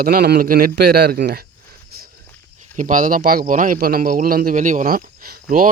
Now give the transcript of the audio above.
பார்த்தோன்னா நம்மளுக்கு நெற்பயிராக இருக்குங்க. இப்போ அதை தான் பார்க்க போகிறோம். இப்போ நம்ம உள்ளேருந்து வெளியே வரோம்.